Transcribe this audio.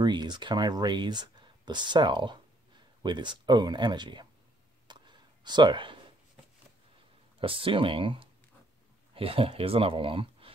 Degrees can I raise the cell with its own energy? So, assuming, here's another one.